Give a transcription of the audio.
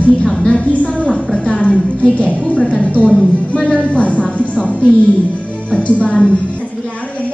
ที่ทำหน้าที่สร้างหลักประกันให้แก่ผู้ประกันตนมานานกว่า 32 ปี ปัจจุบัน จากนี้แล้วยัง